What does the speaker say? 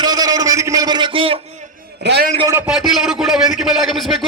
ಅವರು ವೇದಿಕೆ ಮೇಲೆ ಬರಬೇಕು. ರಾಯಣ್ಣಗೌಡ ಪಾಟೀಲ್ ಅವರು ಕೂಡ ವೇದಿಕೆ ಮೇಲೆ ಆಗಮಿಸಬೇಕು.